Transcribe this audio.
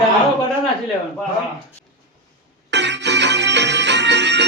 હવે બટર નાખી લેવાનું.